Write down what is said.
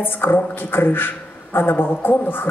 С кромки крыш, а на балконах.